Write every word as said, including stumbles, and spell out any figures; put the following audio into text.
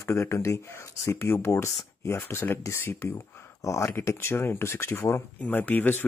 To get to the C P U boards, you have to select the C P U uh, architecture into sixty-four. In my previous